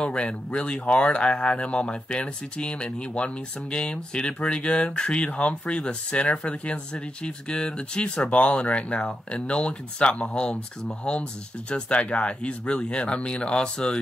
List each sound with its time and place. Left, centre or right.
0.0 s speech: left